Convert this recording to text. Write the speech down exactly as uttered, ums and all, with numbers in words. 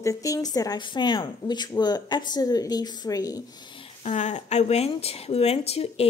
The things that I found, which were absolutely free. Uh, I went, we went to